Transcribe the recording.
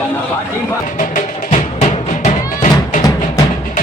(no speech)